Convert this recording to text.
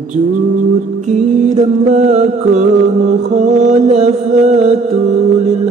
Wujud kidam baqa mukhalafatu lil.